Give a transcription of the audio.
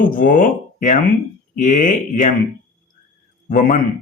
WOMAN, woman.